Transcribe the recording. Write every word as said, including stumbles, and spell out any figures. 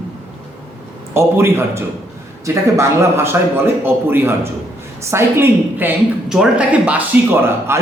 অপরিহার্য, যেটাকে বাংলা ভাষায় বলে অপরিহার্য। সাইক্লিং ট্যাঙ্ক, জলটাকে বাসি করা।